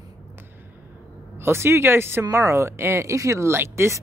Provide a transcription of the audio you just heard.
I'll see you guys tomorrow, and if you like this,